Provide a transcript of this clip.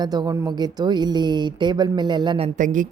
ತೊಗೊಂಡು ಮುಗೀತು. ಇಲ್ಲಿ ಟೇಬಲ್ ಮೇಲೆಲ್ಲ ನನ್ನ ತಂಗಿ.